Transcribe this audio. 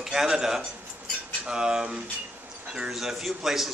Canada, there's a few places.